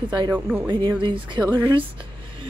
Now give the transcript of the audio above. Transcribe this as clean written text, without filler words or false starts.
Because I don't know any of these killers.